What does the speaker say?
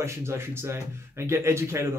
Questions, I should say, and get educated.